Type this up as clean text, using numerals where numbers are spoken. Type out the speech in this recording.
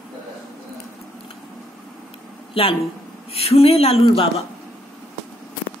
লালু শুনে লালুর বাবা।